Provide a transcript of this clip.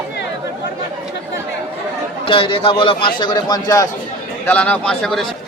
রেখা বলো 500 করে 50, জ্বালানো 500 করে।